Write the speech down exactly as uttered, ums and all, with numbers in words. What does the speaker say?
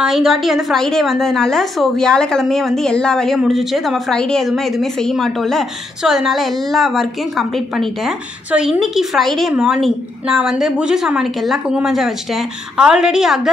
இந்த வாட்டி வந்து ஃப்ரைடே வந்ததுனால ஸோ வியாழக்கிழமையே வந்து எல்லா வேலையும் முடிஞ்சிச்சு. நம்ம ஃப்ரைடே எதுவுமே எதுவுமே செய்ய மாட்டோம்ல, ஸோ அதனால் எல்லா ஒர்க்கையும் கம்ப்ளீட் பண்ணிட்டேன். ஸோ இன்றைக்கி ஃப்ரைடே மார்னிங் நான் வந்து பூஜை சாமானுக்கு எல்லாம் குங்குமஞ்சா வச்சுட்டேன். Already August.